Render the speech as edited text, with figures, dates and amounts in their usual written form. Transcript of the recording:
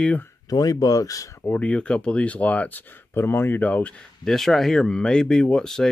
20 bucks, order you a couple of these lights, put them on your dogs. This right here may be what saved.